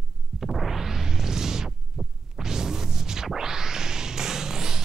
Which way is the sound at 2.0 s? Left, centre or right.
Centre.